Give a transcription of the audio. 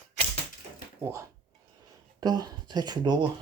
О, то це чудово.